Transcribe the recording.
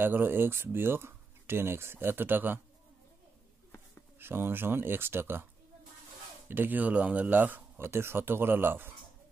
11x বিয়োগ 10x এত টাকা সমান সমান এক্স টাকা। এটা কি হলো আমাদের লাভ, অতএব শতকরা লাভ।